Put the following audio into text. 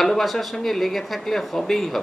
ভালোবাসার সঙ্গে লেগে থাকলে হবেই হবে।